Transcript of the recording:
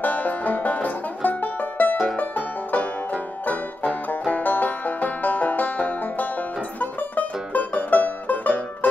(no speech)